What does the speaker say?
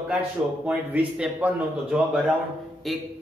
કાઢશો 0.2053 નો, તો જવાબ અરાઉન્ડ 1.